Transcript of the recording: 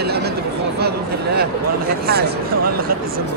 اللي امنت بالخرافات وانت اللي وأنا اللي خدت هتحاسب. وأنا اللي خدت الذنب.